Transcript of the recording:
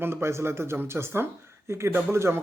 ముందు పైసలు అయితే జమ చేస్తాం. ఇక ఈ డబ్బులు జమ.